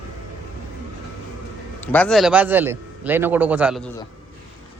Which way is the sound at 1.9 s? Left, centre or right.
Centre.